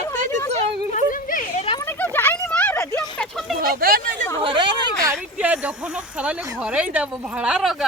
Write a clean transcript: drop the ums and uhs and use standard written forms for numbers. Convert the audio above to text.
ভাবলাম যে এরা মনে হয় কেউ যায়নি মা, দিয়ে আমি পেছন দিকে হবে না যে ঘরে ওই গাড়িটা যখন হোক সারালে ঘরেই যাবো, ভাড়া রোগা।